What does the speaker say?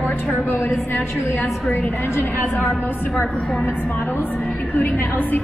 Or turbo, it is naturally aspirated engine, as are most of our performance models, including the LC.